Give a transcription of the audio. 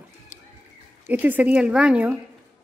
Este sería el baño.